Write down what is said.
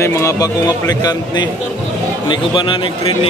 Mga bagong applicant ni. Ni kubanan ni training.